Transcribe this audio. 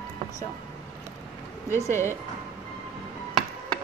So, this is it.